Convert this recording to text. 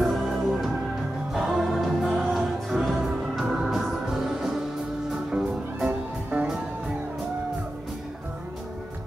All my troubles.